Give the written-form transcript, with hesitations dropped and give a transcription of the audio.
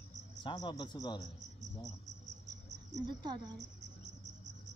چند تا بچه داره؟ دو تا داره.